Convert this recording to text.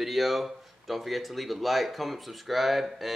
Video. Don't forget to leave a like, comment, subscribe, and.